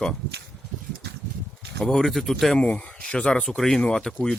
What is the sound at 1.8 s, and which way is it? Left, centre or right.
Speech, centre.